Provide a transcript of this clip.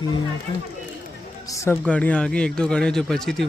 यहाँ पे सब गाड़ियाँ आ गई, एक दो गाड़ियाँ जो बची थी।